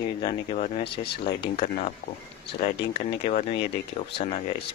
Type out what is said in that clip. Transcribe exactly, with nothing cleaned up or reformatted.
जाने के बाद में ऐसे स्लाइडिंग करना आपको। स्लाइडिंग करने के बाद में ये देखिए ऑप्शन आ गया। इस।